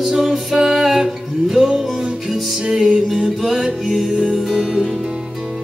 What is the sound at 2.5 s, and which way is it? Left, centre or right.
Music, centre.